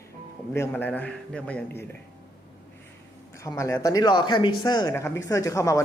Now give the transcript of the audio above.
ผมเลือกมาแล้วนะ เลือกมาอย่างดีเลย เข้ามาแล้ว ตอนนี้รอแค่มิกเซอร์นะครับ มิกเซอร์จะเข้ามาวัน